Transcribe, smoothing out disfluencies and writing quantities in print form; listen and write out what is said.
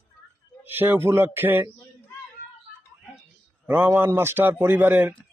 সে উপলক্ষে রহমান মাস্টার পরিবারের।